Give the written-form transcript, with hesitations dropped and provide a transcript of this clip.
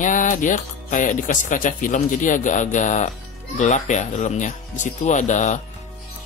Dia kayak dikasih kaca film, jadi agak-agak gelap ya dalamnya. Di situ ada.